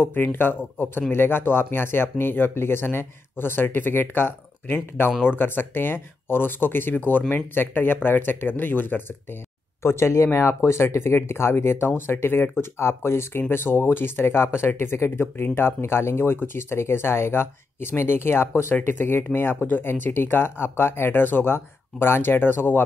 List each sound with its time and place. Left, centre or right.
0.0 s speech: left